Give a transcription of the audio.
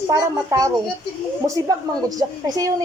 Para matarong. Musibag man gud siya. Kasi yung.